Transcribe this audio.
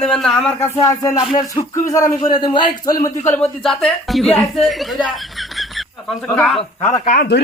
দেবেন না, আমার কাছে আছেন, আপনার সূক্ষ্ম বিচার আমি করে দেবো। এই সলিমদ্দি কলিমদ্দি যাতে দিয়ে আছে ধইরা। শালা কান ধরে।